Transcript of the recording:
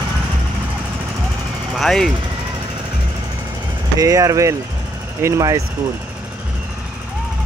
भाई, farewell in my school.